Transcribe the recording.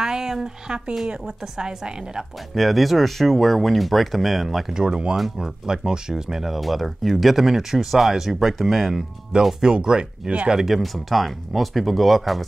I am happy with the size I ended up with. Yeah, these are a shoe where when you break them in, like a Jordan 1, or like most shoes made out of leather, you get them in your true size, you break them in, they'll feel great. You just got to give them some time. Most people go up, have a